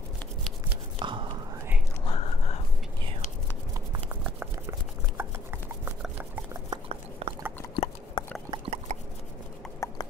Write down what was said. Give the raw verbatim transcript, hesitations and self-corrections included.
I love you.